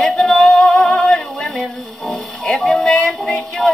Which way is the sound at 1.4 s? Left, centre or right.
Centre.